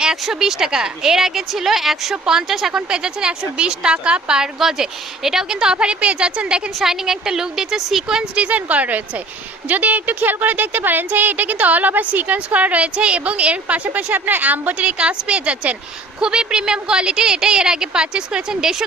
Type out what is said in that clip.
120 টাকা। এর আগে ছিল 150, এখন পেয়ে যাচ্ছেন 120 টাকা পার গজে। এটাও কিন্তু অফারে পেয়ে যাচ্ছেন। দেখেন, শাইনিং একটা লুক দিচ্ছে, সিকোয়েন্স ডিজাইন করা রয়েছে। যদি একটু খেয়াল করে দেখতে পারেন যে এটা কিন্তু all over sequence করা রয়েছে এবং এর পাশাপাশি আপনার এমব্রয়ডারি কাজ পেয়ে যাচ্ছেন। খুবই প্রিমিয়াম কোয়ালিটির। এটাই এর আগে পারচেস করেছেন 150।